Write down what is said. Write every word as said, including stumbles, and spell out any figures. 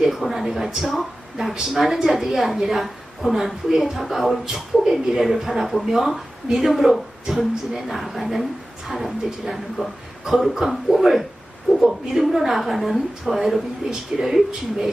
고난에 갇혀 낙심하는 자들이 아니라 고난 후에 다가올 축복의 미래를 바라보며 믿음으로 전진해 나아가는 사람들이라는 것, 거룩한 꿈을 꾸고 믿음으로 나아가는 저와 여러분이 되시기를 주님의.